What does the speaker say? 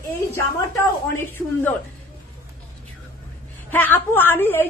এই জামাটাও অনেক সুন্দর। হ্যাঁ আপু, আমি এই